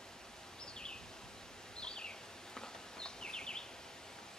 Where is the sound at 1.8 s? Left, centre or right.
Left.